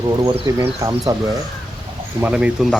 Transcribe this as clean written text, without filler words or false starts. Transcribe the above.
रोडवरती मेन काम चालू आहे. तुम्हाला मी इथून.